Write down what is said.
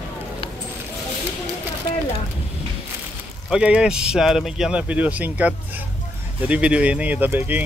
Oke guys, nah demikianlah video singkat. Jadi video ini kita bikin.